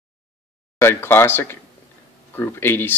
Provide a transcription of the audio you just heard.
Classic, Group 86.